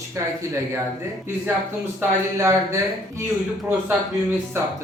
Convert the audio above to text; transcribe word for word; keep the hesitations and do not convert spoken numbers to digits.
Şikayetiyle geldi. Biz yaptığımız tahlillerde iyi huylu prostat büyümesi saptadık.